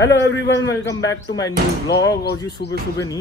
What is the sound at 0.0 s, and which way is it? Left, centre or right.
Speech, left.